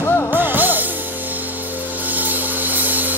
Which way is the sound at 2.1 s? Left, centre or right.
Right.